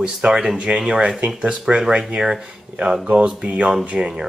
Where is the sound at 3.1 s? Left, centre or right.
Right.